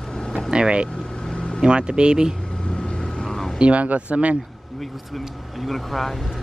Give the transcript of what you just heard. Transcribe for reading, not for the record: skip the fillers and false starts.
All right. You want the baby? I don't know. You want to go swimming? You want to go swimming? Are you going to cry?